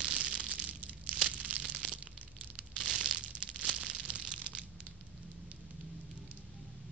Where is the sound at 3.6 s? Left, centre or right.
Right.